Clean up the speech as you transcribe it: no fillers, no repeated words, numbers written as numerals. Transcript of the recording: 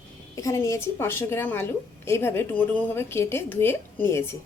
এখানে নিয়েছি 500 গ্রাম আলু, এইভাবে ডুমো ডুমোভাবে কেটে ধুয়ে নিয়েছি।